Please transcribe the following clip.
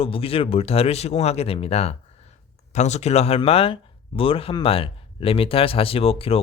무기질 몰타를 시공하게 됩니다. 방수킬러 한 말, 물 한 말, 레미탈 45kg,